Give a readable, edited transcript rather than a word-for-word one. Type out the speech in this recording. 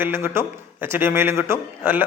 കിട്ടും, HDMIയിലും കിട്ടും.